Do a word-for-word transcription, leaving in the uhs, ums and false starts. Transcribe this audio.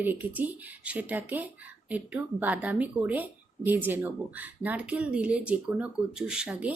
রেখেছি, সেটাকে একটু বাদামি করে ভেজে নেবো। নারকেল দিলে যে কোনো কচুর শাকে।